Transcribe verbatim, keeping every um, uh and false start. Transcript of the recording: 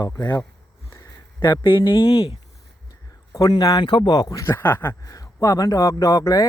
อกแล้ว แต่ปีนี้ คนงานเขาบอกคุณตา ว่ามันออกดอกแล้ว